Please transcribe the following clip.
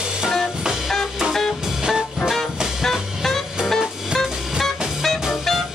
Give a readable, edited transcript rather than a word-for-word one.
(no speech)